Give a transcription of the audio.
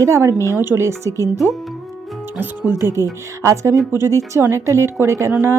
আমার মেয়েও চলে এসেছে কিন্তু স্কুল থেকে। আজকে আমি পুজো দিচ্ছি অনেকটা লেট করে, কেননা